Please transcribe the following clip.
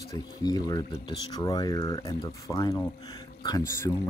The healer, the destroyer, and the final consumer.